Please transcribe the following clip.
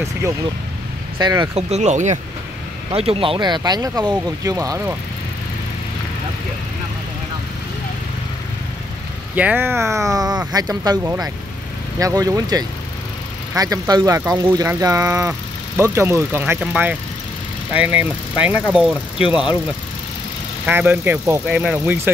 Sử dụng luôn. Xe này là không cứng lỗ nha. Nói chung mẫu này là tán nó cabo còn chưa mở nữa mà. Giá 240 mẫu này nha cô chú anh chị. 240 và con mua cho anh cho bớt cho 10 còn 230. Đây anh em nè, tán nó cabo nè, chưa mở luôn nè. Hai bên kèo cột em này là nguyên si.